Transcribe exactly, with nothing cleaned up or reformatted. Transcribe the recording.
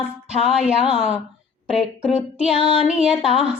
స్థాయా ప్రకృత్యా నియతాః.